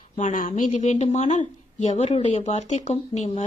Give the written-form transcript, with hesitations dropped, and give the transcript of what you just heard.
மன அமைதி வேண்டுமானால் எவருடைய வார்த்தைக்கும் நீ.